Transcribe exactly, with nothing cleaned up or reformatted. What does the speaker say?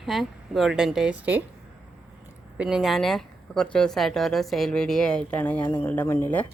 Golden tasty. പിന്നെ ഞാൻ കുറച്ച് ദിവസമായിട്ട് ഓരോ സെയിൽ വീഡിയോ ആയിട്ടാണ് ഞാൻ നിങ്ങളുടെ മുന്നിൽ.